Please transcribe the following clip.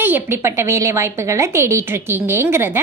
எப்படிப்பட்ட வேலை வாய்ப்புகளை தேடிட்டு இருக்கீங்கிறத.